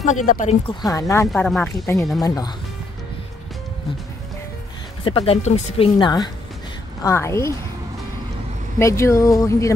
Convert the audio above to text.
Maganda pa rin kuhanan para makita nyo naman, oh. Kasi pag ganitong spring na, ay medyo hindi.